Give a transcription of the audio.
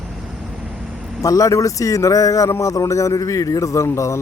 നല്ല അടിപൊളി സീനറി ആയ കാരണം മാത്രം കൊണ്ട് ഞാനൊരു വീഡിയോ എടുത്തിട്ടുണ്ട്.